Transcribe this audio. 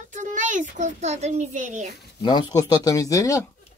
Tu n-ai scos toată mizeria. N-am scos toată mizeria?